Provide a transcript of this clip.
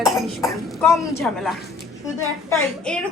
জিনিস করি, কম ঝামেলা, শুধু একটাই। এরকম।